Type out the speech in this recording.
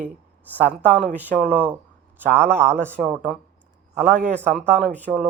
సంతానం విషయంలో చాలా ఆలస్యం అవటం, అలాగే సంతానం విషయంలో.